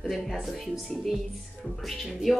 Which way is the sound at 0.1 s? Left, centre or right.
Centre.